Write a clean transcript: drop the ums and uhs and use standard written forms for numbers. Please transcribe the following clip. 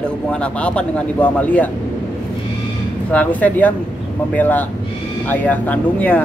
Ada hubungan apa-apa dengan Ibu Amalia. Seharusnya dia membela ayah kandungnya.